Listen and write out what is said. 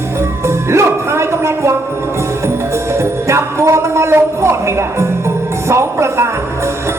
ลูกชายกำนันวัง จับตัวมันมาลงโทษให้ได้สองประการ